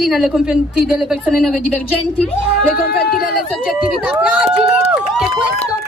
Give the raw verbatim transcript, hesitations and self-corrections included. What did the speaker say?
Nei confronti delle persone neurodivergenti, nei confronti delle soggettività fragili, che questo